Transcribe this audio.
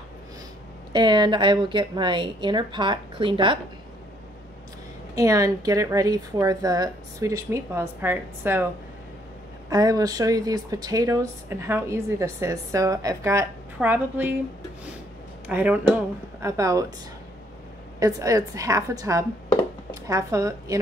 And I will get my inner pot cleaned up and get it ready for the Swedish meatballs part. So I will show you these potatoes and how easy this is. So I've got probably, I don't know, about, it's half a tub, half a inner.